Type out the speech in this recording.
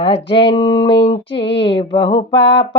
జన్మించి బహుపాప.